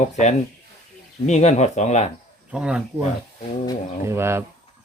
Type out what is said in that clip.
600,000มีเงินฮอด2 ล้าน 2 ล้านกว่า โอ้เอา ถือว่า